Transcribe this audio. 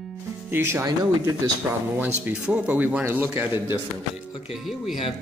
Isha, I know we did this problem once before, but we want to look at it differently. Okay, here we have